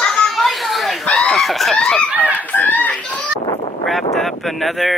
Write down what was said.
Wrapped up another